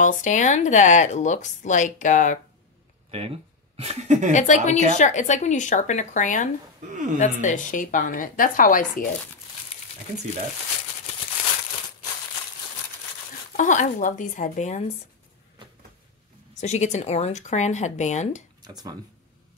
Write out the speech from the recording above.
Stand that looks like a thing. It's like when you sharpen a crayon. That's the shape on it. That's how I see it. I can see that. Oh, I love these headbands. So she gets an orange crayon headband. That's fun.